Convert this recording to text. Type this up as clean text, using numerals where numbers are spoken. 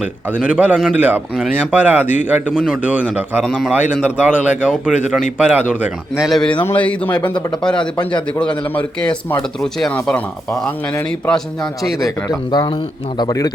അതിനൊരു ബലം കണ്ടില്ല. അങ്ങനെ ഞാൻ പരാതി ആയിട്ട് മുന്നോട്ട് പോകുന്നുണ്ട്. കാരണം നമ്മൾ അയലന്തരത്തെ ആളുകളെയൊക്കെ ഒപ്പിടിച്ചിട്ടാണ് ഈ പരാതി കൊടുത്തേക്കണം. നിലവിൽ നമ്മൾ ഇതുമായി ബന്ധപ്പെട്ട പരാതി പഞ്ചായത്തിൽ കൊടുക്കാൻ ചെല്ലുമ്പോൾ ഒരു case smart through ചെയ്യാനാണ് പറയണത്. അപ്പോൾ അങ്ങനെയാണ് ഈ പ്രാവശ്യം ഞാൻ ചെയ്തേക്കണത്. എന്താണ് നടപടി?